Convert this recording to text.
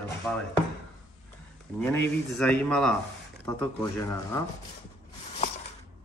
Rozbalit. Mě nejvíc zajímala tato kožená.